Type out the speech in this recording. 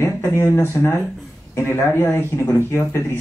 A nivel nacional en el área de ginecología obstetricia.